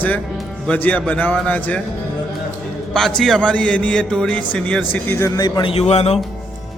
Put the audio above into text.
છે, ભજીયા બનાવવાના છે. પાછી અમારી એની એ ટોળી, સિનિયર સિટીઝન નહીં પણ યુવાનો.